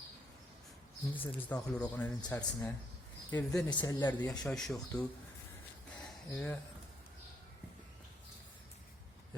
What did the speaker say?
İndi isə biz daxil oluruq evin içərisinə. Evdə neçə illərdir yaşayış yoxdur. Evə.